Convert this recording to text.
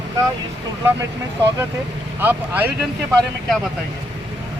का इस टूर्नामेंट में स्वागत है। आप आयोजन के बारे में क्या बताइए?